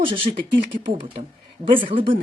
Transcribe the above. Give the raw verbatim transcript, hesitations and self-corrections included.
Може жити тільки побутом, без глибини.